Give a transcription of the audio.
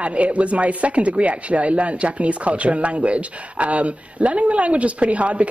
And it was my second degree, actually. I learned Japanese culture and language. Learning the language was pretty hard because